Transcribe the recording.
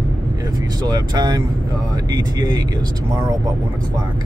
If you still have time, ETA is tomorrow about 1 o'clock.